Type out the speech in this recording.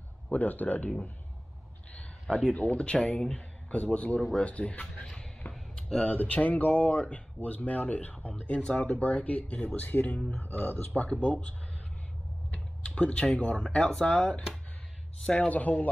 What else did I do? I did oil the chain because it was a little rusty. The chain guard was mounted on the inside of the bracket and it was hitting the sprocket bolts. Put the chain guard on the outside. Sounds a whole lot.